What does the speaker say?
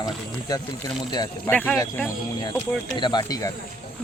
আছে ঘিচা সিল্কের মধ্যে আছে, বাটিক আছে, মধুবনী আছে। ওপরটা। এটা বাটিক আছে।